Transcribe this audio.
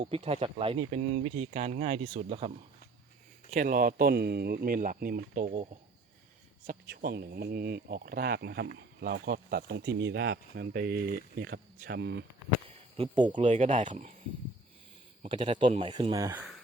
ลูกพริกไทยจากไหลนี่เป็นวิธีการง่ายที่สุดแล้วครับ แค่รอต้นเมนหลักนี่มันโต สักช่วงหนึ่งมันออกรากนะครับ เราก็ตัดตรงที่มีรากนั้นไปนี่ครับชำ หรือปลูกเลยก็ได้ครับ มันก็จะได้ต้นใหม่ขึ้นมา